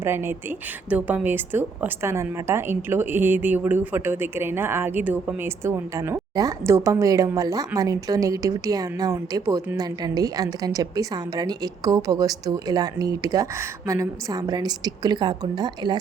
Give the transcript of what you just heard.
అయితే ధూపం వేస్తూ వస్తానన్నమాట. ఇంట్లో ఏ దేవుడు ఫోటో దగ్గరైనా ఆగి ధూపం వేస్తూ ఉంటాను. ఇలా ధూపం వేయడం వల్ల మన ఇంట్లో నెగిటివిటీ ఏమన్నా ఉంటే పోతుందంటండి. అందుకని చెప్పి సాంబ్రాణి ఎక్కువ పొగొస్తూ ఇలా నీట్గా మనం సాంబ్రాణి స్టిక్కులు కాకుండా ఇలా.